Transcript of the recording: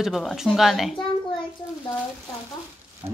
봐봐, 중간에. 냉장고에 좀 넣었다가.